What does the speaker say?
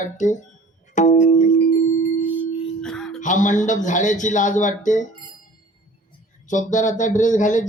वाटते? हा मंडप झाल्याची लाज वाटते? चोपदार आता ड्रेस घालायची.